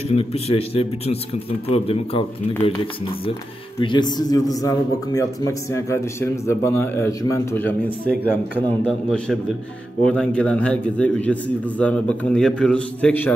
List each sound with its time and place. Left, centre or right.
0.2 s a man's voice: left; by 13.3 s centre